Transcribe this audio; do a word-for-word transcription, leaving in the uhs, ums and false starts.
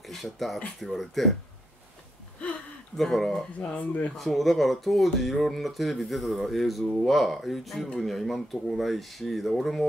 消しちゃったって言われて、だから残念。そう、だから当時いろんなテレビ出てた映像は YouTube には今んとこないし、だ俺も。